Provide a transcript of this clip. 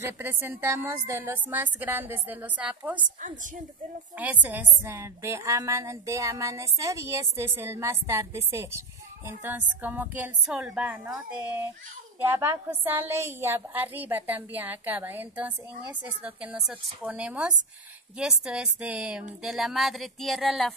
Representamos de los más grandes de los apus. Ese es de amanecer y este es el más tardecer. Entonces, como que el sol va, ¿no? De abajo sale y arriba también acaba. Entonces, en eso es lo que nosotros ponemos. Y esto es de la madre tierra, la